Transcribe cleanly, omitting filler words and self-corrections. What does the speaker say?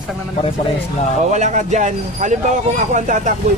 Pare-parehas na. O, wala ka dyan. Halimbawa kung ako ang tatakbo,